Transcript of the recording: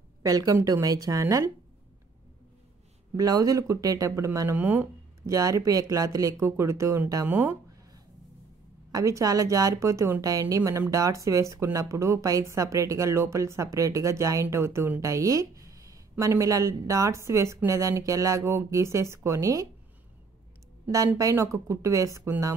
Welcome to my channel. బ్లౌజులు కుట్టేటప్పుడు మనము జారిపోయే క్లాతులు ఎక్కువ కుడుతూ ఉంటాము. అవి చాలా జారిపోతూ ఉంటాయండి. మనం డాట్స్ వేసుకున్నప్పుడు పై సపరేట్గా లోపల సపరేట్గా జాయింట్ అవుతూ ఉంటాయి. మనం ఇలా డాట్స్ వేసుకునేదానికి ఎలాగో గీసేసుకొని దానిపైన ఒక కుట్టు వేసుకుందాము.